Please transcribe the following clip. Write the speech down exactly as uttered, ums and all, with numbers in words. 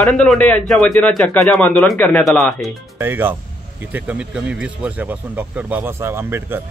आनंद लोंढे यांच्या वतीनं चक्काजाम आंदोलन करण्यात आलं आहे. गाव इथे कमीत कमी वीस वर्षापासून डॉक्टर बाबासाहेब आंबेडकर.